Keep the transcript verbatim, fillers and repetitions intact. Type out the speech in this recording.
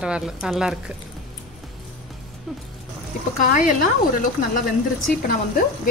பரவாயில்ல, நல்லா இருக்கு. இப்போ காயெல்லாம் ஓரளவுக்கு நல்லா வெந்துருச்சு. இப்போ நான் வந்து